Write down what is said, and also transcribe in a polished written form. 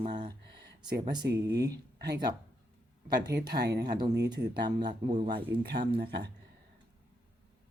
มาเสียภาษีให้กับ ประเทศไทยนะคะ ตรงนี้ถือตามหลัก worldwide income นะคะ